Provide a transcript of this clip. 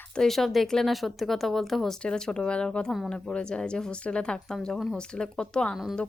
তো এইসব দেখলে না সত্যি কথা বলতে হোস্টেলে ছোটোবেলার কথা মনে পড়ে যায়, যে হোস্টেলে থাকতাম যখন, হোস্টেলে কত আনন্দ।